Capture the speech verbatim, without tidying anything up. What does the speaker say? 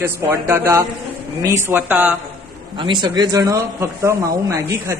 Spot दादा, मी स्वतः, आम्ही सगळेजण फक्त माऊ मॅगी खात.